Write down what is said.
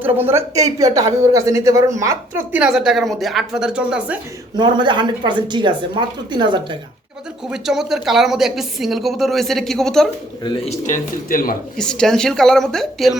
বন্ধুরা, এই পেয়ারটা হাবিবের কাছে নিতে পারবেন মাত্র 3000 টাকার মধ্যে। 8 ফেদার চলতেছে, নর্মালি 100% ঠিক আছে, মাত্র 3000 টাকা। খুবই চমৎকার কালার মধ্যে এক পিস সিঙ্গেল কবুতর রয়েছে। এটা কি কবুতর? এটা স্টেনসিল তেল মার্ক। স্ট্যানশিল কালারের মধ্যে টেল।